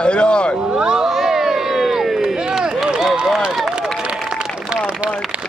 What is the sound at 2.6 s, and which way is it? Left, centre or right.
Run, centre.